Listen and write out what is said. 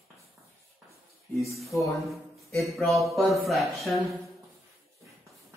Is called a proper fraction.